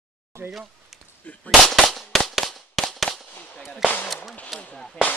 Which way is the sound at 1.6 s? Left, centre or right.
Centre.